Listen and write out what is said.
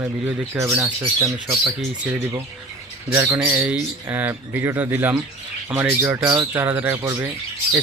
Video দেখতে পাবেন। আস্তে আস্তে আমি সব পাখি ছেড়ে দিব, যার কারণে এই ভিডিওটা দিলাম। আমার এই জোড়াটা 4000 টাকা পড়বে।